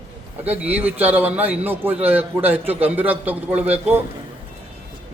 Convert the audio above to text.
ಹಾಗಾಗಿ ಈ ವಿಚಾರವನ್ನು ಇನ್ನೂ ಕೂಡ ಹೆಚ್ಚು ಗಂಭೀರವಾಗಿ ತೆಗೆದುಕೊಳ್ಬೇಕು.